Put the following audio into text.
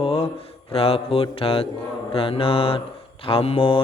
พระพุทธวรนาถธัมโม